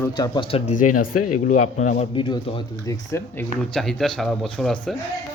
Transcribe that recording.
4-5টা design আছে, এগুলো আপনারা আমার ভিডিওতে হয়তো দেখছেন। এগুলো চাহিদা সারা বছর আছে।